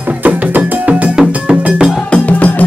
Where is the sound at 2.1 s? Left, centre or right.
Left.